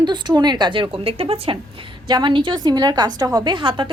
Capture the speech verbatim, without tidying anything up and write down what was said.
কিন্তু স্টোনের কাজ এরকম দেখতে পাচ্ছেন। জামার নিচেও সিমিলার কাজটা হবে, হাতাতে।